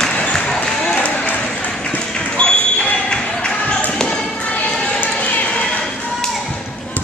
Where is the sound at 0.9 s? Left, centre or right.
Left.